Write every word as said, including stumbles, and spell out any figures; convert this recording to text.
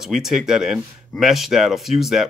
We take that in, mesh that or fuse that.